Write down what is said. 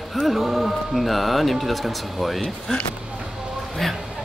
Hallo. Na, nehmt ihr das ganze Heu? Ja.